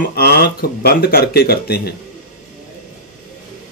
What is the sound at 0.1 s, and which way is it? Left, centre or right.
Speech, left.